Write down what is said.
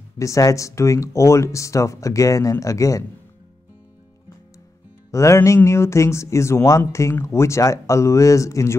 besides doing old stuff again and again. Learning new things is one thing which I always enjoy.